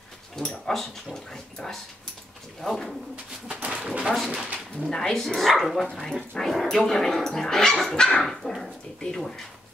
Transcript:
Du er da også en stor dreng, ikke også? Jo. Du er også en nice stor dreng. Nej, jo, det er rigtigt. Nice stor dreng. Det er det, du er.